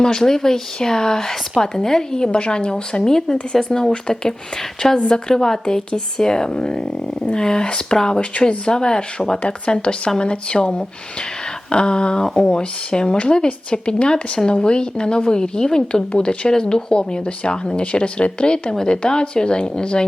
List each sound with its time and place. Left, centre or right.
0.0 s speech: centre
5.3 s speech: centre
9.4 s speech: left